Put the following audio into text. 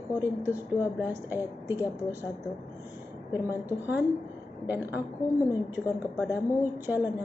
Korintus 12 ayat 31. Firman Tuhan, dan aku menunjukkan kepadamu jalan yang